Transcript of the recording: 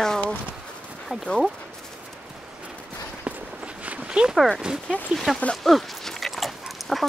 Hello. Hello. Caper, you can't keep jumping up. Ugh. Up on